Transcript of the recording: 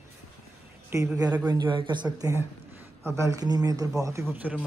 T वगैरह को enjoy कर सकते हैं। और बालकनी में इधर बहुत ही खूबसूरत।